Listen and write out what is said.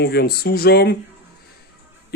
Mówiąc, służą.